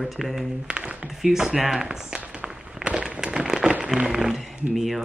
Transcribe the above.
Today with a few snacks and meal.